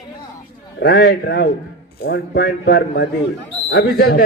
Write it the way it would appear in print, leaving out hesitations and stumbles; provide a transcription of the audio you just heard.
Raid out. 1 point for Mathi. Official.